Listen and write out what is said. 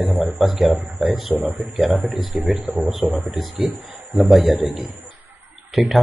हमारे पास 11 feet by 16 feet, 11 feet इसकी width और 16 फीट इसकी लंबाई आ जाएगी। ठीक ठाक।